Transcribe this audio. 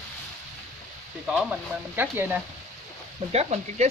Thì cỏ mình cắt vậy nè, mình cắt mình cái.